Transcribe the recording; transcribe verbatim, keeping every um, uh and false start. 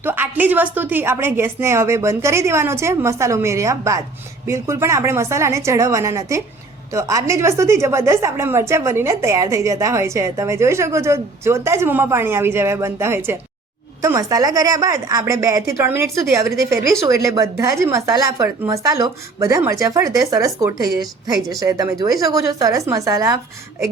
તો આટલી જ વસ્તુથી આપણે ગેસને હવે બંધ કરી દેવાનો છે. મસાલો ઉમેર્યા બાદ બિલકુલ પણ આપણે મસાલાને ચઢવવાના નથી. તો આટલી જ વસ્તુથી જબરદસ્ત આપણે મરચાં બનીને તૈયાર થઈ જતા હોય છે. તમે જોઈ શકો છો, જોતાં જ મોંમાં પાણી આવી જવા બનતા હોય છે. તો મસાલા કર્યા બાદ આપણે બેથી ત્રણ મિનિટ સુધી આવી રીતે ફેરવીશું એટલે બધા જ મસાલા મસાલો બધા મરચાં ફરતે સરસ કોટ થઈ થઈ જશે. તમે જોઈ શકો છો, સરસ મસાલા.